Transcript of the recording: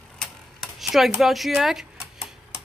Strike Valtryek.